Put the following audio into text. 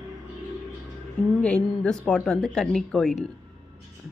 இங்கே இந்த ஸ்பாட் வந்து கன்னி கோயில்.